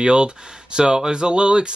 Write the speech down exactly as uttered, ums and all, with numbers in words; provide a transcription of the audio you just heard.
So I was a little excited.